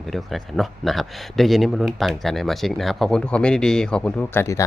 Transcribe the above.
ไปด้วยกันแล้วกันเนาะนะครับเดี๋ยวเย็นนี้มาลุ้นปังกันในมาเช็คนะครับขอบคุณทุกคอมเมนต์ดีๆขอบคุณทุกการติดตาม